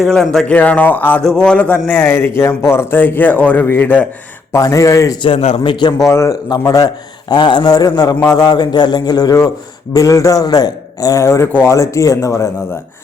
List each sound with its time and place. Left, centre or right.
0.0 s a man's voice: centre
0.4 s a man's voice: centre
1.9 s a man's voice: left
4.5 s a man's voice: left
5.2 s a man's voice: left
6.0 s a man's voice: left
7.3 s speech: left
7.7 s a man's voice: left